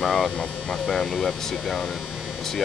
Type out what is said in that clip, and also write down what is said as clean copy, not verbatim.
My family, we have to sit down and see.